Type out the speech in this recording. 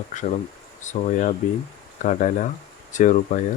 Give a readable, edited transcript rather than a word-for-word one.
ഭക്ഷണം സോയാബീൻ, കടല, ചെറുപയർ.